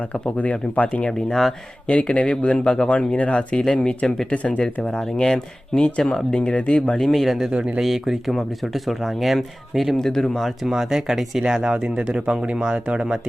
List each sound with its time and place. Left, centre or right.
0.0 s speech: left
1.3 s speech: centre
1.9 s speech: left
6.3 s speech: left
7.0 s speech: centre
7.4 s speech: centre
7.8 s speech: centre
10.7 s speech: centre